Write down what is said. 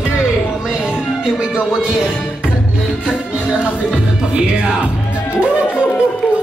Oh man, here we go again. Cutting and cutting and huffing and puffing. Yeah.